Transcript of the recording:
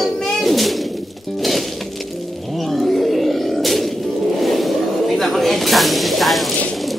Tính là con em chẳng chết trai rồi.